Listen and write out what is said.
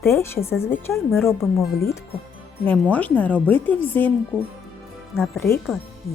Те, що зазвичай ми робимо влітку, не можна робити взимку. Наприклад,